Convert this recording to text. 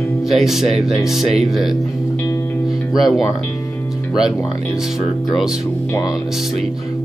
They say that red wine is for girls who wanna sleep.